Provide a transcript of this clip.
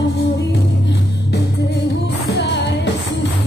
Morir, no te gusta.